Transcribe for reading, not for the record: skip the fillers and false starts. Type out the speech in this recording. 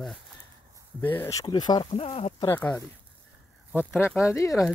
شكون اللي فارقنا؟ هاد الطريق هادي، وهاد الطريق هادي راه.